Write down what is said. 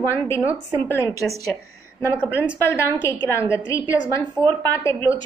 1 denote simple interest. நமக்கு principal தான் கேட்குறாங்க. 3 + 1 4 பார்ட் எவ்வளோ?